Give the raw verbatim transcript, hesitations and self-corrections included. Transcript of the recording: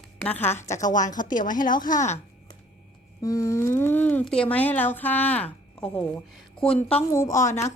นะคะจักรวาลเขาเตรียมไว้ให้แล้วค่ะ อืม เตรียมไว้ให้แล้วค่ะ โอ้โห คุณต้อง move on นะ